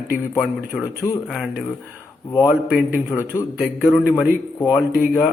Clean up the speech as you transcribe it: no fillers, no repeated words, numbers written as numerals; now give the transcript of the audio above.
TV point మీరు చూడొచ్చు. And wall painting చూడొచ్చు. దగ్గరుండి మరి క్వాలిటీగా.